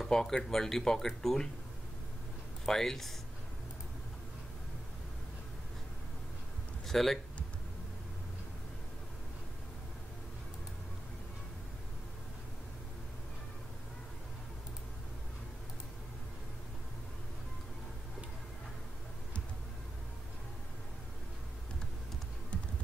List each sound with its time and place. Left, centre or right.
0.0 s speech: centre
2.6 s speech: centre
6.9 s speech: centre
22.5 s music: left